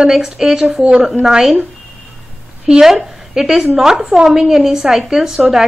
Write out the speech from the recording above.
Next edge 4, 9. Here it is not forming any cycle, so that